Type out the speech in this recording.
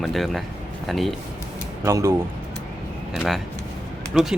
มือนเดิมนะ อันนี้ ลองดู เห็นไหม รูปที่